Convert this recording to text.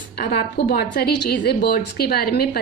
अब आपको बहुत सारी चीज़ें बर्ड्स के बारे में।